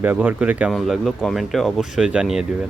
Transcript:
ব্যবহার করে কেমন লাগলো কমেন্টে অবশ্যই জানিয়ে দিবেন।